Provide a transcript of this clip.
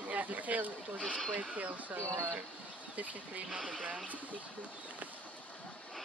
The tail, it was a square tail, so definitely not a brown.